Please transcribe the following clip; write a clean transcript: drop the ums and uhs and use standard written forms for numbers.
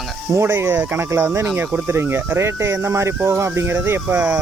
மூடை கணக்கில் வந்து நீங்கள் கொடுத்துருவீங்க. ரேட்டு எந்த மாதிரி போகும் அப்படிங்கிறது எப்போ?